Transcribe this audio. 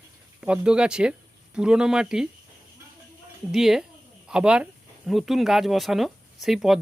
পদ্ম গাছের পুরনো মাটি দিয়ে আবার নতুন গাছ বসানো সেই।